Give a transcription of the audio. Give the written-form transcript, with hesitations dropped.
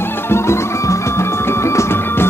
(no speech)